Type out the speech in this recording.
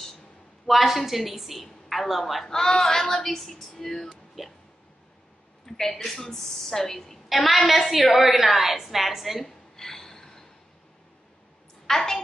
Washington, D.C. I love Washington, D.C. Oh, I love DC too. Yeah. Okay, this one's so easy. Am I messy or organized, Madison? I think